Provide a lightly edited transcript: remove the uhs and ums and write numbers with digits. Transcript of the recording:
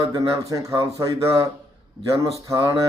جرنیل سنگھ خالصہ جی دا جنم ستھان ہے۔